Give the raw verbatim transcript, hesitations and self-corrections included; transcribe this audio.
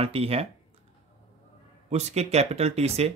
T है उसके capital T से।